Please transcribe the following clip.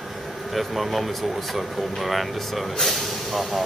Yes, my mum is also called Miranda, so haha.